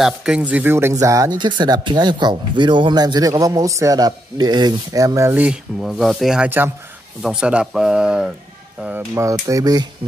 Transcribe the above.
Đạp kênh review đánh giá những chiếc xe đạp chính hãng nhập khẩu. Video hôm nay em giới thiệu các bác mẫu xe đạp địa hình Emily GT200, dòng xe đạp MTB.